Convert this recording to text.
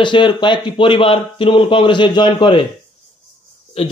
কয়েকটি পরিবার তৃণমূল কংগ্রেসে জয়েন করে।